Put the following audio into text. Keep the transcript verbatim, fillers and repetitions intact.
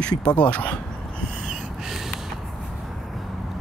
Чуть-чуть поглажу.